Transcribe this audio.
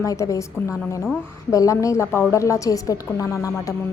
అయితే వేసుకున్నాను నేను. బెల్లంని ఇలా పౌడర్లా చేసి పెట్టుకున్నాను అన్నమాట. ముందు.